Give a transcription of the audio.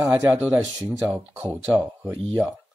大家都在寻找口罩和医药。